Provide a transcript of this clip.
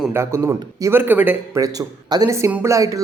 ഉണ്ടാക്കുന്നുമുണ്ട്. ഇവർക്കെവിടെ പിഴച്ചു? അതിന് സിമ്പിളായിട്ടുള്ള.